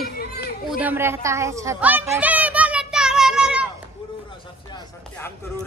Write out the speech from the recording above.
ऊधम रहता है छतों पर।